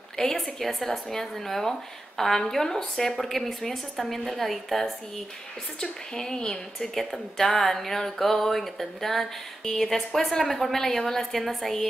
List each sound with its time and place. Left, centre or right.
0.2 s a woman's voice: centre
0.6 s a woman's voice: centre
5.8 s a woman's voice: centre